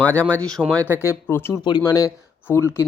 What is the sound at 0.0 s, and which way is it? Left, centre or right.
Speech, left.